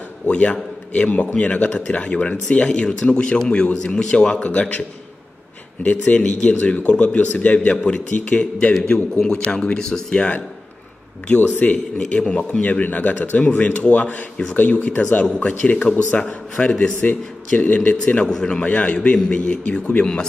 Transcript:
Oya, M23 irahayobora, ndetse yaherutse no gushyiraho umuyobozi mushya w'aka gace, ndetse nigenzura ibikorwa byose, byaba ibya politike, byaba iby'ubukungu cyangwa ibiri social, byose ni M23. M23 ivuga yuko itazaruhuka kereka gusa FARDC ndetse na guverinoma yayo bemeye ibikubiye mu.